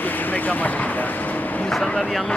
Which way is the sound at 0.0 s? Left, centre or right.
Left.